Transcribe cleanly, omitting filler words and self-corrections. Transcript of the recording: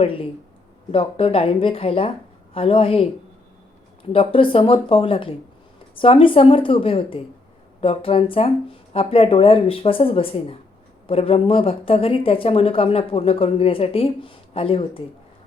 पडली. डॉक्टर, डाळिंबे खायला आलो आहे. डॉक्टर समोर पाहू लागले. स्वामी समर्थ उभे होते. डॉक्टरांचा आपल्या डोळ्यावर विश्वासच बसेना. परब्रह्म भक्ताघरी त्याच्या मनोकामना पूर्ण करून घेण्यासाठी आले होते.